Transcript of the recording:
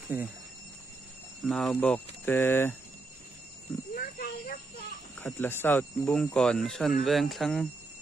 Khi Maubawk te, Khatla South, Bungkawn, Mission Vengthlang.